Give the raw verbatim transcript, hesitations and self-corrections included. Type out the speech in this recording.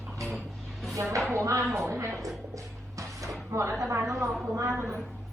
ยังไม่โคม่าหมอไม่ให้ หมอรัฐบาลต้องรอโคม่าเท่านั้น